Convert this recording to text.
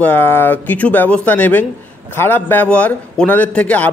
কিছু ব্যবস্থা নেবেন। খারাপ ব্যবহার ওনাদের থেকে।